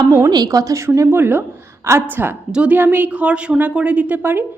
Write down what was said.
ব্রাহ্মণ এই কথা শুনে বলল, আচ্ছা, যদি আমি এই খড় সোনা করে দিতে পারি?